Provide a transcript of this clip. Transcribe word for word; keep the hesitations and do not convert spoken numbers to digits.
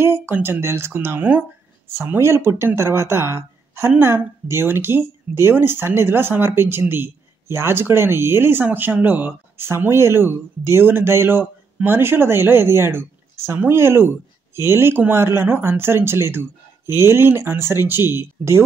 కొంచెం తెలుసుకుందాము. సమూయేలు పుట్టిన తర్వాత హన్నా దేవునికి దేవుని సన్నిధిలో సమర్పించింది. యాజకుడైన ఏలీ సమక్షంలో సమూయేలు దేవుని దయలో మనుషుల దయలో ఎదిగాడు. సమూయేలు ఏలీ కుమారులను అనుసరించలేదు, ఏలీని అనుసరించి దేవుని.